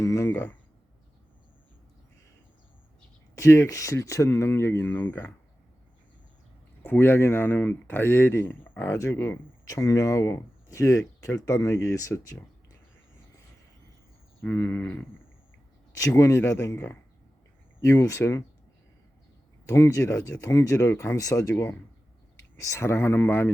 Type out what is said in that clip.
있는가? 기획 실천 능력이 있는가? 구약에 나오는 다니엘이 아주 총명하고 기획 결단력이 있었죠. 직원이라든가 이웃을 동지라죠. 동지를 감싸주고 사랑하는 마음이.